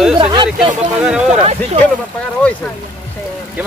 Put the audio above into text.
Señor, ¿y quién lo va a pagar ahora? Sí, ¿quién lo va a pagar hoy, señor? ¿Quién